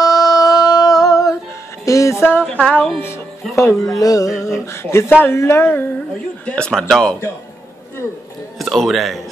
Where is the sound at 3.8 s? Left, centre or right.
Left.